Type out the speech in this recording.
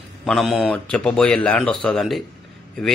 మనము చెప్పబోయే ల్యాండ్ వస్తుందండి.